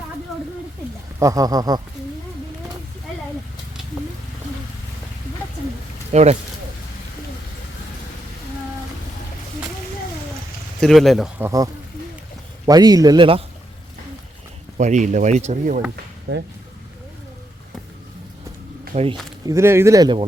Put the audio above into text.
ആദ്യം അവിടുന്ന് എടുത്തില്ല. ആ ഹാ ഹാ ഹാ. പിന്നെ അല്ല അല്ല, പിന്നെ ഇവിടെ ചെന്നു. എവിടെ? തിരുവല്ലയിലോ? ആഹാ. വഴിയില്ലല്ലേടാ? വഴിയില്ല, വഴി ചെറിയ വഴി. വഴി ഇതിലല്ലേ പോകണം.